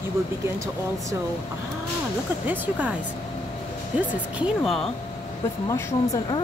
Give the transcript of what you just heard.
You will begin to also, look at this, you guys. This is quinoa with mushrooms and herbs.